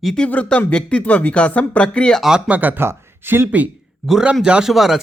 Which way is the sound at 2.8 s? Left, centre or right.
Right.